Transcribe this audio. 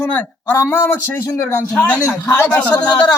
শোনায়, আর আম্মা আমাকে সেই সুন্দর গান শোনায়, জানিস? তার সাথে।